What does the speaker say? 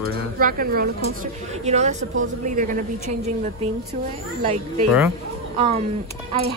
Rock and Roller Coaster. You know that supposedly they're gonna be changing the theme to it. Like they, For real? I